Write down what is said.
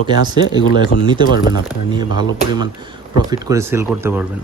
আছে, এগুলো এখন নিতে পারবেন আপনারা, নিয়ে ভালো পরিমাণ প্রফিট করে সেল করতে পারবেন।